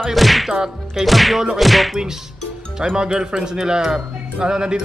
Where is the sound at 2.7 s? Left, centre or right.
Centre.